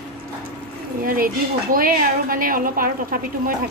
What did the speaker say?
এয়া ৰেডি হ'বই আৰু, মানে অলপ আৰু তথাপিতো মই।